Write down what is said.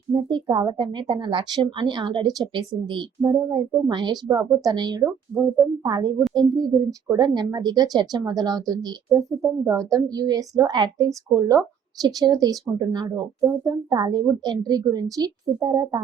నటి కావటమే తన లక్ష్యం అని ఆల్రెడీ చెప్పేసింది. మరోవైపు మహేష్ బాబు తనయుడు గౌతమ్ టాలీవుడ్ ఎంట్రీ గురించి కూడా నెమ్మదిగా చర్చ మొదలవుతుంది. ప్రస్తుతం గౌతమ్ యుఎస్ లో యాక్టింగ్ స్కూల్లో శిక్షణ తీసుకుంటున్నాడు. గౌతమ్ టాలీవుడ్ ఎంట్రీ గురించి సితార.